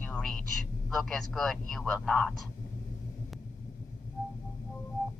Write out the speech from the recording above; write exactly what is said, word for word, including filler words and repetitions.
You reach. Look as good you will not.